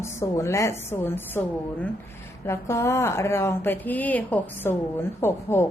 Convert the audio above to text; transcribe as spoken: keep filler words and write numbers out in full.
ศูนย์และ ศูนย์ ศูนย์ แล้วก็รองไปที่ หกศูนย์ หกหก